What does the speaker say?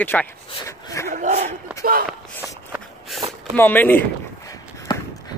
Good try. Come on, Manny.